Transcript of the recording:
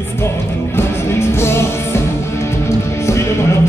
Scoate nici braț și ne mai.